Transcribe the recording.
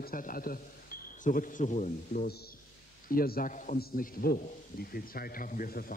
Zeitalter zurückzuholen. Bloß ihr sagt uns nicht wo. Wie viel Zeit haben wir für